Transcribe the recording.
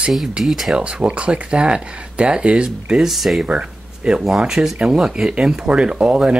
Save details. Well, click that. That is BizSaver. It launches, and look, it imported all that